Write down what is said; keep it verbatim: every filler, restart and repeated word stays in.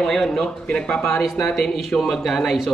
Ngayon, no, pinagpapares natin is yung magnanay. So,